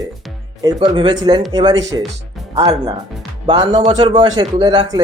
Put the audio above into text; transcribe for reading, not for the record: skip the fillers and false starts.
এরপর ভেবেছিলেন এবারই শেষ, আর না। 52 বছর বয়সে তুলে রাখলেন।